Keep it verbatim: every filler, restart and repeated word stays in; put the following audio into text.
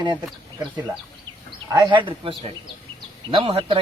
ಅಂತ ಕರೆಸಿಲ್ಲ. I had requested ನಮ್ಮ ಹತ್ರ.